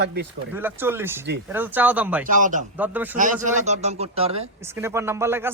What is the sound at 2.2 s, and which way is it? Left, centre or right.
Speech, right.